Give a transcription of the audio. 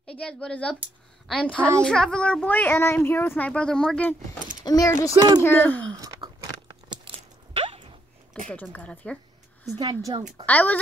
Hey guys, what is up? I'm Time Traveler Boy, and I'm here with my brother Morgan, and we are just sitting here. Get that junk out of here. It's not junk. I was